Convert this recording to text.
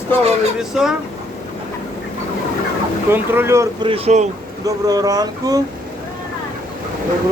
Ставили віса. Контрольор прийшов. Доброго ранку.